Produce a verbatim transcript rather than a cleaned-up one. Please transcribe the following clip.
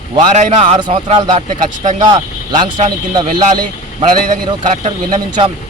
వారైనా ఆరు సంవత్సరాలు దాటితే ఖచ్చితంగా లాంగ్ స్టాండింగ్ కింద వెళ్ళాలి. మరి అదేవిధంగా ఈరోజు కలెక్టర్కి విన్నవించాం.